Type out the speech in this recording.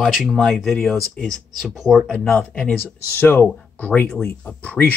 Watching my videos is support enough and is so greatly appreciated.